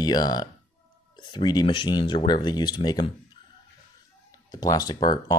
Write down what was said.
3D machines or whatever they use to make them. The plastic part.